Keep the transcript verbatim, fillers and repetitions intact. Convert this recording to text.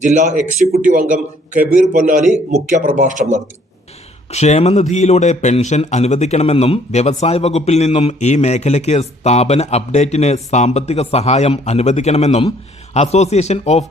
ജില്ലാ എക്സിക്യൂട്ടീവ് അംഗം കബീർ പൊന്നാനി മുഖ്യപ്രഭാഷണം നടത്തി. ക്ഷേമനിധിയിലൂടെ പെൻഷൻ അനുവദിക്കണമെന്നും വ്യവസായ വകുപ്പിൽ നിന്നും ഈ മേഖലയ്ക്ക് സ്ഥാപന അപ്ഡേറ്റിന് സാമ്പത്തിക സഹായം അനുവദിക്കണമെന്നും അസോസിയേഷൻ ഓഫ്.